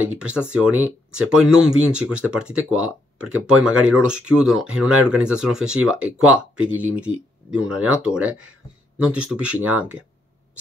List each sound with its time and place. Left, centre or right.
0.1 s speech: centre